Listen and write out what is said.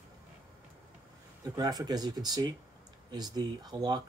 The graphic, as you can see, is the Halaq